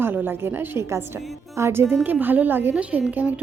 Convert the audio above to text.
ভালো লাগে না সেই কাজটা। আর যেদিনকে ভালো লাগে না সেদিনকে আমি একটু।